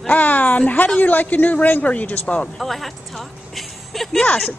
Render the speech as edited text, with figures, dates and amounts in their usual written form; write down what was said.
And how do you like your new Wrangler you just bought? Oh, I have to talk? Yes.